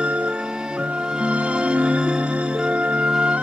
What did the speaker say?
(no speech)